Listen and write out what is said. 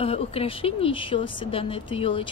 Украшения еще сюда на эту елочку.